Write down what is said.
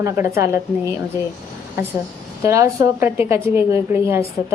कोणाकडं चालत नाही, म्हणजे असं. तर असं प्रत्येकाची वेगवेगळी हे असतं.